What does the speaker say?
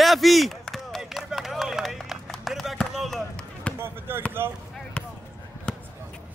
Jeffy. Hey, get it back to Lola. Get it back to Lola. Going for 30, Lo.